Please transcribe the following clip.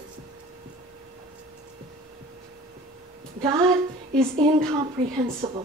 God is incomprehensible.